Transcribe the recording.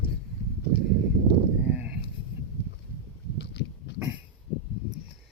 Ayan.